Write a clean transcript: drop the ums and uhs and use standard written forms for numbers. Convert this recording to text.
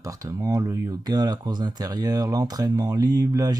Appartement, le yoga, la course intérieure, l'entraînement libre, la